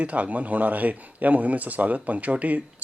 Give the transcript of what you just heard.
इथं आगमन होणार आहे. या मोहिमेचं स्वागत पंचवटी.